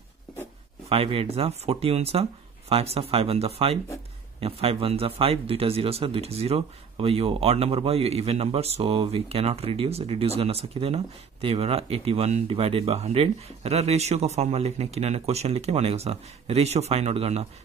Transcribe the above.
5 8 जा 40 हुन्छ, 5 छ, 5 1 जा 5, यहाँ 5 1 जा 5, दुईटा जिरो छ, दुईटा जिरो। अब यो अड नम्बर भयो, यो even number, so we cannot reduce, reduce गर्न सकिँदैन। त्यही भएर 81 divided by 100 र रेसियोको फर्ममा लेख्ने, किनभने क्वेसनले के भनेको छ? Ratio find out गर्न।